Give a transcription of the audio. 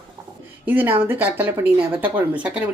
இது நான் வந்து கத்தலை பண்ணினேன் வத்த குழம்பு சக்கரை.